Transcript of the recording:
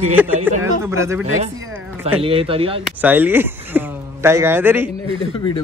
तो ब्रदर भी टैक्सी है। साहिल की तारी आज। साहिल की टाई कहाँ है तेरी? वीडियो।